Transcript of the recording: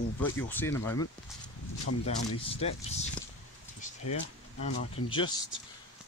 But you'll see in a moment, come down these steps just here, and I can just